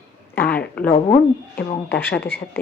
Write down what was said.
আর লবণ এবং তার সাথে সাথে।